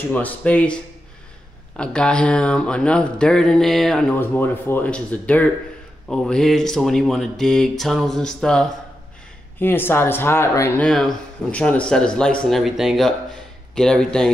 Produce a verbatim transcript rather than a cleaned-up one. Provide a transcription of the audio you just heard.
My space. I got him enough dirt in there. I know it's more than four inches of dirt over here, so when he wanna dig tunnels and stuff. He inside is hot right now. I'm trying to set his lights and everything up, get everything.